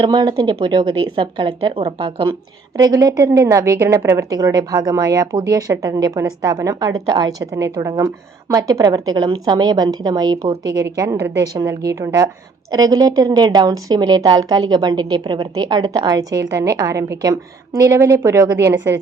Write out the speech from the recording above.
നിർമ്മാണത്തിന്റെ പുരോഗതി sub collector ഉറപ്പാക്കും. റെഗുലേറ്ററിന്റെ നവീകരണ പ്രവൃത്തികളുടെ ഭാഗമായ പുതിയ ഷട്ടറിന്റെ പുനഃസ്ഥാപനം അടുത്ത ആഴ്ച തന്നെ തുടങ്ങും. മറ്റ് പ്രവൃത്തികളും സമയബന്ധിതമായി പൂർത്തീകരിക്കാൻ നിർദ്ദേശം നൽകിയിട്ടുണ്ട്. റെഗുലേറ്ററിന്റെ ഡൗൺസ്ട്രീമിലെ താൽക്കാലിക ബണ്ടിന്റെ പ്രവൃത്തി അടുത്ത ആഴ്ചയിൽ തന്നെ ആരംഭിക്കും. നിലവിലെ പുരോഗതി അനുസരിച്ച്.